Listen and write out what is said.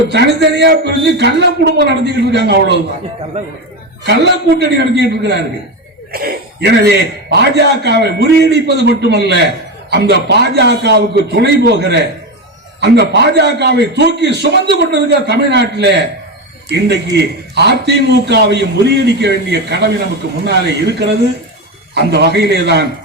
தனித்தனியா பிரிஞ்சு கள்ள குடும்பம் நடத்திக்கிட்டு இருக்காங்க, அவ்வளவுதான். கள்ள கூட்டணி நடத்திக்கிட்டு இருக்கிறார்கள். எனவே பாஜகவை முறியடிப்பது மட்டுமல்ல, அந்த பாஜகவுக்கு துணை போகிற, அந்த பாஜகவை தூக்கி சுமந்து கொண்டிருக்கிற தமிழ்நாட்டில் இன்றைக்கு அதிமுகவையும் முறியடிக்க வேண்டிய கடமை நமக்கு முன்னாலே இருக்கிறது. அந்த வகையிலே தான்.